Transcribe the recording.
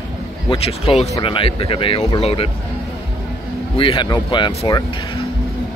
Which is closed for the night because they overloaded. We had no plan for it.